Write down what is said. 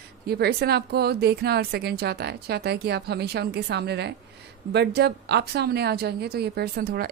ये पर्सन आपको देखना हर सेकंड चाहता है कि आप हमेशा उनके सामने रहें, बट जब आप सामने आ जाएंगे तो ये पर्सन थोड़ा